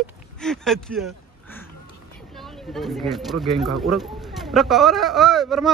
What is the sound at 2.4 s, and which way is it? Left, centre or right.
Speech, centre.